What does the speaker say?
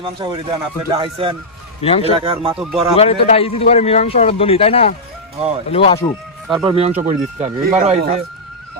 মীমাংসা করে দেন, আপনি ডাইছেন মীমাংসা এলাকার মাতব্বর। তোমারে তো ডাইছি, তোমার মীমাংসা করার দলি, তাই না? হয়। তাহলে ও আসুক, তারপর মীমাংসা করে দিচ্ছি আমি। মেম্বারও আইছে।